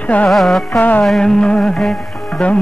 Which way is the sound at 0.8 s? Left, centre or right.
Left.